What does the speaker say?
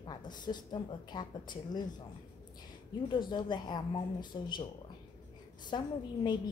By the system of capitalism. You deserve to have moments of joy. Some of you may be